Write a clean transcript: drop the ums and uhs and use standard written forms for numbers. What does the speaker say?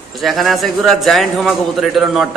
তো এখানে আছে এগুলা জায়ান্ট হোমা কবুতর, এটা হলো নটটা।